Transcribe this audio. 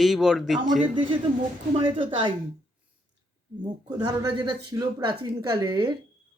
এই বর দিচ্ছে। আমাদের দেশে তো মোক্ষ মানে তো তাই, মোক্ষ ধারণা যেটা ছিল প্রাচীনকালের।